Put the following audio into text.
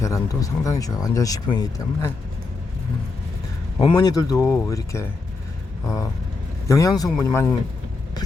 계란도 상당히 좋아요. 완전 식품이기 때문에 어머니들도 이렇게 영양 성분이 많이.